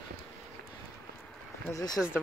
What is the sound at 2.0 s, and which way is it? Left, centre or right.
Speech, centre.